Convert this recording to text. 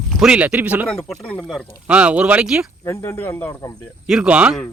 புரியல, திருப்பி சொல்லு. ரெண்டு பொட்டு ரெண்டு தான் இருக்கும். ஒரு வலைக்கு ரெண்டு ரெண்டு தான் இருக்கும் அப்படியே இருக்கும்.